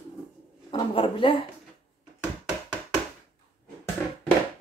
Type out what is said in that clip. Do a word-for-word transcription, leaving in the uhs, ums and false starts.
أنا مغربلاه.